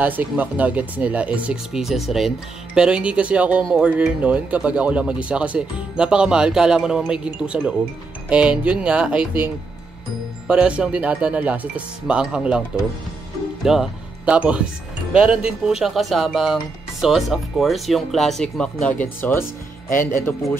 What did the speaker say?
Classic McNuggets nila is 6 pieces rin. Pero hindi kasi ako mo-order nun kapag ako lang mag-isa kasi napakamahal. Kala mo naman may ginto sa loob. And yun nga, I think parehas lang din ata na lasa, tas maanghang lang to. Duh. Tapos, meron din po siyang kasamang sauce, of course, yung classic McNugget sauce. And ito po.